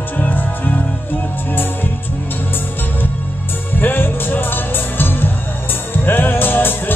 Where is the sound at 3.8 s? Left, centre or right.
Left.